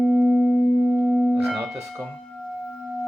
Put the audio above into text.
З натиском.